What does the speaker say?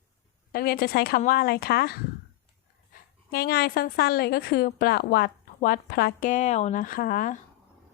นักเรียนจะใช้คำว่าอะไรคะ ง่ายๆ สั้นๆเลยก็คือประวัติวัดพระแก้วนะคะ